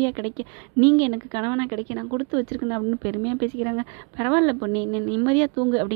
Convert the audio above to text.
கிடைக்க, நீங்கள் எனக்கு கணவனாக கிடைக்க நான் கொடுத்து வச்சிருக்கேன் அப்படின்னு பெருமையாக பேசிக்கிறாங்க. பரவாயில்ல பொன்னி, நீ நிம்மதியாக தூங்கு. அப்படி.